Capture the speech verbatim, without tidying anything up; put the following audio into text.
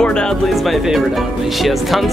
Ford Adley is my favorite Adley. She has tons